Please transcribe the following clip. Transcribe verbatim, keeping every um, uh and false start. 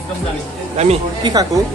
दामी। के खाएको?